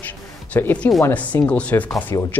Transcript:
So if you want a single serve coffee or